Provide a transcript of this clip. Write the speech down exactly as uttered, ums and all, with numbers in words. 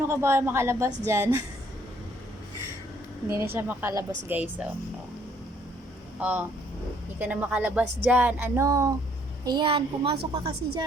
Ka ba makalabas dyan? Hindi na siya makalabas, guys. Oh. Oh. Oh. Hindi ka na makalabas dyan. Ano? Ayan, pumasok ka kasi dyan.